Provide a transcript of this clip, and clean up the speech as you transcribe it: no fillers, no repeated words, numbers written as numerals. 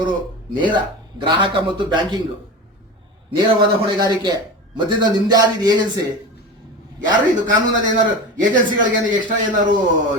ನೇರ ಗ್ರಾಹಕ ಮತ್ತು ಬ್ಯಾಂಕಿಂಗ್ ನೇರವಾದ ಹೊಣೆಗಾರಿಕೆ. ಮಧ್ಯದ ನಿಮ್ದೇ ಆದ ಏಜೆನ್ಸಿ ಯಾರು? ಇದು ಕಾನೂನಲ್ಲಿ ಏನಾದ್ರು ಏಜೆನ್ಸಿಗಳಿಗೆ ಎಕ್ಸ್ಟ್ರಾ ಏನಾದ್ರು?